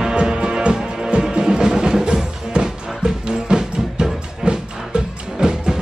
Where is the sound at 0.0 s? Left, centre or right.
Centre.